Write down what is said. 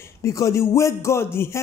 Because the way God in